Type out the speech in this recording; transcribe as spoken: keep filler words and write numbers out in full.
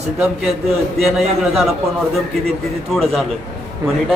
धमकी द- देणं वेगळं झालं, फोनवर धमकी दिली ते थोडं झालं, पण.